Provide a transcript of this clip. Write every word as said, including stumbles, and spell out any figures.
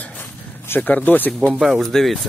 Шикардосик, бомбеус, дивіться.